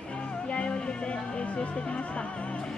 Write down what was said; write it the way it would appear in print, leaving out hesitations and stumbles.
気合を入れて練習してきました。